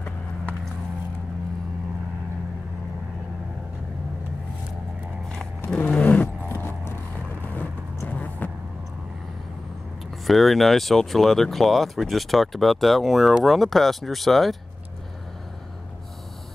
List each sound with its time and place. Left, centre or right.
5.8 s roar: left
6.2 s vehicle: left
8.1 s vehicle: left
10.2 s speech: centre